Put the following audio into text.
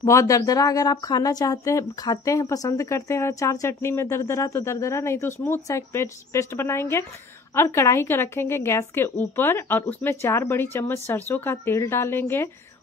बहुत दरदरा अगर आप खाना चाहते हैं, खाते हैं, पसंद करते हैं अचार चटनी में दरदरा तो दरदरा, नहीं तो स्मूथ सा एक पेस्ट बनाएंगे। और कढ़ाई को रखेंगे गैस के ऊपर और उसमें 4 बड़ी चम्मच सरसों का तेल डालेंगे।